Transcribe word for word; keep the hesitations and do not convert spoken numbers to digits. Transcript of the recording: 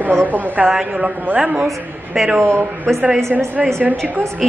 Acomodó como cada año lo acomodamos, pero pues tradición es tradición, chicos. Y